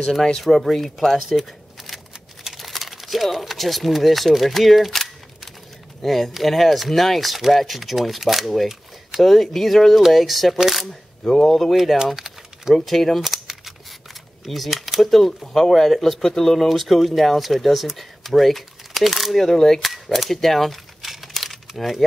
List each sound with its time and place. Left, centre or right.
0.4 s speech: centre
1.8 s shuffling cards: centre
2.5 s speech: centre
10.6 s camera: centre
11.4 s speech: centre
12.2 s typing: centre
12.7 s speech: centre
13.2 s a sound: centre
14.4 s speech: centre
15.0 s speech: centre
16.6 s speech: centre
19.4 s speech: centre
19.8 s speech: centre
20.3 s crumpling: centre